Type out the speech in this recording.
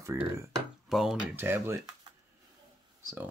For your phone, your tablet. So.